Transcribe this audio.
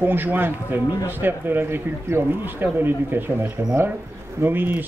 Conjointe, ministère de l'Agriculture, ministère de l'Éducation nationale. Nos ministres.